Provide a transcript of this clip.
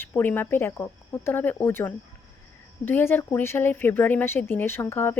পরিমাপের একক। উত্তর হবে ওজন। 2020 সালের ফেব্রুয়ারি মাসের দিনের সংখ্যা হবে।